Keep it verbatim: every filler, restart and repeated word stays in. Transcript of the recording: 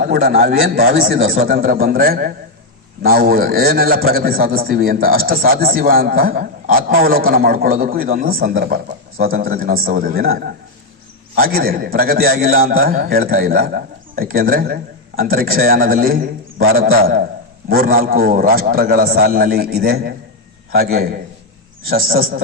ಕೂಡ ನಾವೇನ್ ಭಾವಿಸಿದ ಸ್ವಾತಂತ್ರ್ಯ ಬಂದ್ರೆ ನಾವು ಏನೆಲ್ಲ ಪ್ರಗತಿ ಸಾಧಿಸ್ತೀವಿ ಅಂತ, ಅಷ್ಟು ಸಾಧಿಸಿವ ಅಂತ ಆತ್ಮಾವಲೋಕನ ಮಾಡ್ಕೊಳ್ಳೋದಕ್ಕೂ ಇದೊಂದು ಸಂದರ್ಭ. ಸ್ವಾತಂತ್ರ್ಯ ದಿನೋತ್ಸವದ ದಿನ ಆಗಿದೆ, ಪ್ರಗತಿ ಆಗಿಲ್ಲ ಅಂತ ಹೇಳ್ತಾ ಇಲ್ಲ. ಯಾಕೆಂದ್ರೆ ಅಂತರಿಕ್ಷಯಾನದಲ್ಲಿ ಭಾರತ ಮೂರ್ನಾಲ್ಕು ರಾಷ್ಟ್ರಗಳ ಸಾಲಿನಲ್ಲಿ ಇದೆ. ಹಾಗೆ ಶಸ್ತ್ರಾಸ್ತ್ರ.